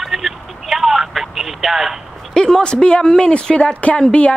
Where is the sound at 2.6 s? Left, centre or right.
Left.